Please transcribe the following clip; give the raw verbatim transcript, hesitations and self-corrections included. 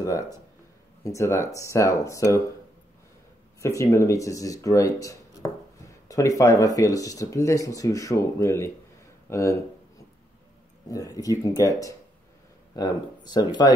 That into that cell. So fifty millimeters is great. twenty-five I feel is just a little too short really. And then you know, if you can get um, seventy-five.